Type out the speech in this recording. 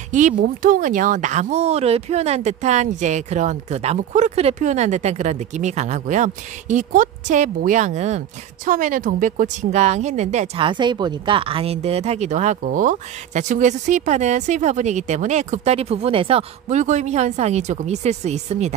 이 몸통은요, 나무를 표현한 듯한 이제 그런 그 나무 코르크를 표현한 듯한 그런 느낌이 강하고요. 이 꽃의 모양은 처음에는 동백꽃인가 했는데 자세히 보니까 아닌 듯 하기도 하고, 자, 중국에서 수입하는 수입 화분이기 때문에 굽다리 부분에서 물고임 현상이 조금 있을 수 있습니다.